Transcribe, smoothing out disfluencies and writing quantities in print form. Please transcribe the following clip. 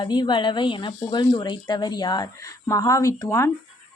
கவிவளவை எனப் புகழ்ந்துரைத்தவர் யார்? மகாவித்வான்.